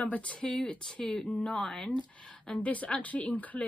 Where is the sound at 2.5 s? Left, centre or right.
Left.